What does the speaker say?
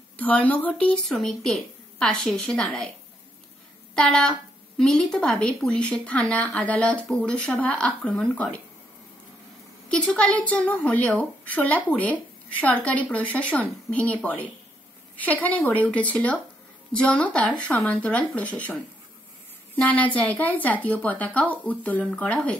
ধর্মঘটী শ্রমিকদের পাশে এসে দাঁড়ায়। তারা মিলিতভাবে পুলিশের থানা, আদালত, পৌরসভা আক্রমণ করে। কিছুকালের জন্য হলেও সোলাপুরে সরকারি প্রশাসন ভেঙে পড়ে। সেখানে গড়ে উঠেছিল জনতার সমান্তরাল প্রশাসন। নানা জায়গায় জাতীয় পতাকাও উত্তোলন করা হয়েছে।